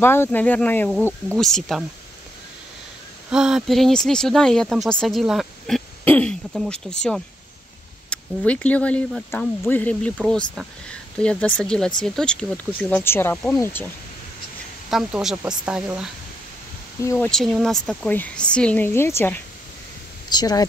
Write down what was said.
Наверное, гуси там. Перенесли сюда, и я там посадила, потому что все выклевали, вот там выгребли просто. То я досадила цветочки, вот купила вчера, помните? Там тоже поставила. И очень у нас такой сильный ветер. Вчера.